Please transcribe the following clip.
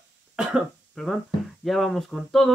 Perdón, ya vamos con todo.